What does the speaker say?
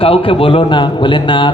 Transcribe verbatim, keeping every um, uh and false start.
কাউকে বলো না। বলে না।